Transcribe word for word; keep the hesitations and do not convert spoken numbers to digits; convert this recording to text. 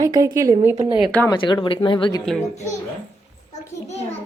काय काय केले मी पण नाही, कामाच्या गडबडीत नाही बघितलं मी.